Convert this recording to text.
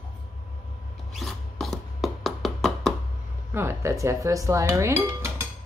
Right, that's our first layer in.